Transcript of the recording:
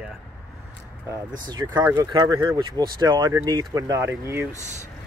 This is your cargo cover here, which will stow underneath when not in use.